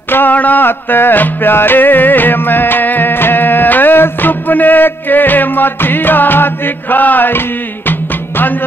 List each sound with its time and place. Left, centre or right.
0.1 s music: left